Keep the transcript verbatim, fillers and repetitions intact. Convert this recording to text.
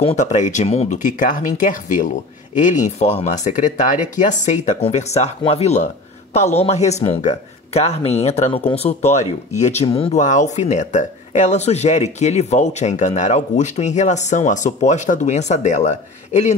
Conta para Edmundo que Carmen quer vê-lo. Ele informa à secretária que aceita conversar com a vilã. Paloma resmunga. Carmen entra no consultório e Edmundo a alfineta. Ela sugere que ele volte a enganar Augusto em relação à suposta doença dela. Ele